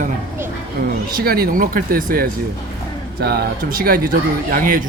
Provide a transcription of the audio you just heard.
네. 시간이 넉넉할 때 했어야지. 자, 좀 시간이 늦어도 양해해.